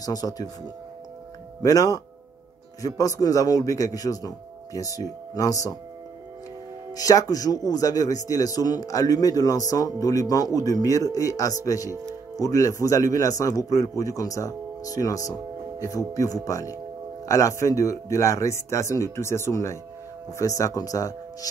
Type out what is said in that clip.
Soit vous. Maintenant, je pense que nous avons oublié quelque chose, non? Bien sûr, l'encens. Chaque jour où vous avez récité les psaumes, allumez de l'encens, d'oliban ou de myrrhe et aspergez. Vous allumez l'encens et vous prenez le produit comme ça sur l'encens. Et puis vous parlez. À la fin de la récitation de tous ces psaumes-là, vous faites ça comme ça.